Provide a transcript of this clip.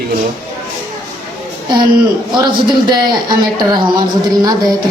এখন ওরা যদি দেয় আমি একটা রাখম, আর যদি না দেয়।